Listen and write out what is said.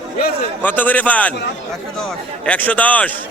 কত করে পান? 110।